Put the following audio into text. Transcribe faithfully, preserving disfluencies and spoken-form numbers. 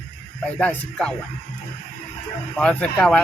ไปได้ สิบเก้า วัน พอ สิบเก้า วัน